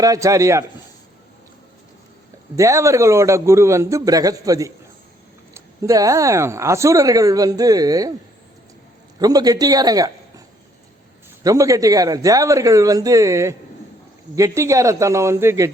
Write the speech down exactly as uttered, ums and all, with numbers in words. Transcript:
சங்கராச்சாரியார். தேவர்களோட குரு வந்து பிரகஸ்பதி. இந்த அசுரர்கள் வந்து ரொம்ப கெட்டிக்காரங்க, ரொம்ப கெட்டிக்கார. தேவர்கள் வந்து கெட்டிக்காரத்தனம் வந்து கெட்டி.